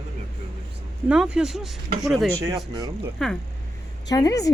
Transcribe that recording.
Yapıyorum hepsini. Ne yapıyorsunuz? Burada Şu an bir şey yapıyorsunuz. yapmıyorum da. Ha. Kendiniz mi?